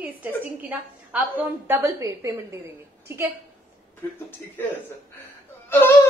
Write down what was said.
इस टेस्टिंग की ना आपको हम डबल पेमेंट दे देंगे, ठीक है? फिर तो ठीक है सर।